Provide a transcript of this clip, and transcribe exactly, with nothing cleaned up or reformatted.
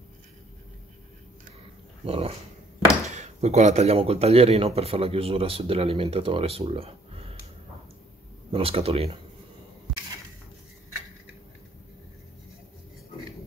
Voilà. Poi qua la tagliamo col taglierino per fare la chiusura su dell'alimentatore sul, nello scatolino.